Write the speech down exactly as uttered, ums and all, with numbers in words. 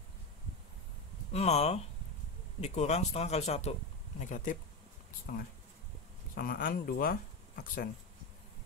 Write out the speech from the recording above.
nol dikurang setengah kali satu, negatif setengah. Samaan dua aksen.